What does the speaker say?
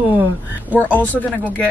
We're also gonna go get